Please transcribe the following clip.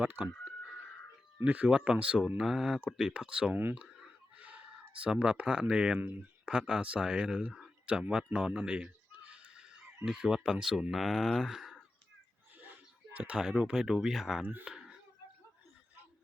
วัดก่อน นี่คือวัดปางสูนนะกุฏิพักสงฆ์ สำหรับพระเณรพักอาศัยหรือจำวัดนอนนั่นเอง นี่คือวัดปางสูนนะ จะถ่ายรูปให้ดูวิหาร